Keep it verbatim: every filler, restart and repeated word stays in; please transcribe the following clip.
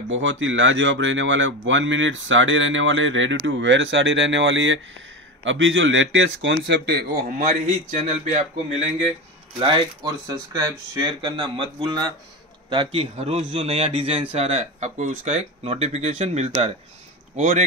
बहुत ही लाजवाब रहने वाला है। वन मिनट साड़ी रहने वाले, ready to where sari रहने वाली है। अभी जो लेटेस्ट कॉन्सेप्ट है वो हमारे ही चैनल पे आपको मिलेंगे। लाइक और सब्सक्राइब शेयर करना मत भूलना, ताकि हर रोज जो नया डिजाइन आ रहा है आपको उसका एक नोटिफिकेशन मिलता रहे। और एक।